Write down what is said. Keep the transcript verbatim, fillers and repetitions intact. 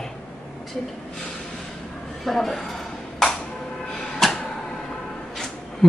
ठीक है, बराबर।